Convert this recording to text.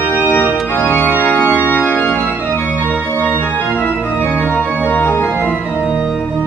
(no speech)